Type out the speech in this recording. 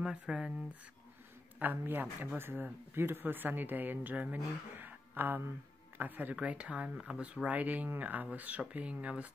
My friends. Yeah, it was a beautiful sunny day in Germany. I've had a great time. I was riding, I was shopping, I was